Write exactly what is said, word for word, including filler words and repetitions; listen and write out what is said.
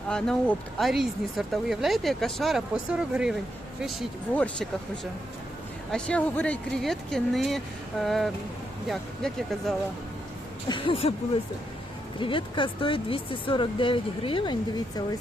А на опт, а різні сорта. Уявляєте, яка шара по сорок гривень. Пишіть, в горщиках уже. А ще говорять, креветки не. Е, як, як я казала? Забулася. Креветка стоїть двісті сорок дев'ять гривень. Дивіться, ось.